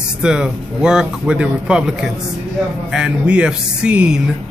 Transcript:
To work with the Republicans, and we have seen.